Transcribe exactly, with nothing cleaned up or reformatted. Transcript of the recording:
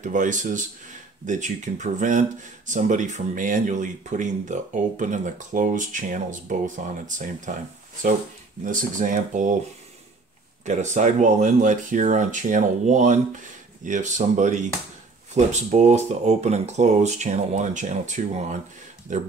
Devices that you can prevent somebody from manually putting the open and the closed channels both on at the same time. So in this example, got a sidewall inlet here on channel one. If somebody flips both the open and closed, channel one and channel two on, they're